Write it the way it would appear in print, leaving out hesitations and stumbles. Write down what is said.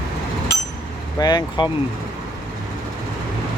แปลงคอม